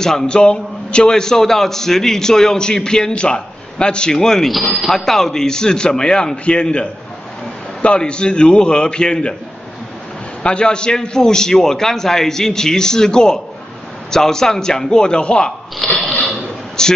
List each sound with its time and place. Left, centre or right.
0.0 s a man's voice: centre
10.4 s a man's voice: centre
15.8 s a sound: centre
16.8 s speech: centre